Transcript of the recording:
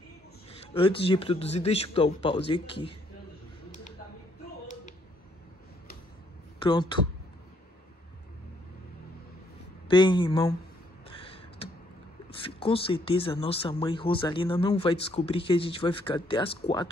Antes de reproduzir, deixa eu dar um pause aqui. Pronto. Bem, irmão. Com certeza nossa mãe Rosalina não vai descobrir que a gente vai ficar até as 4.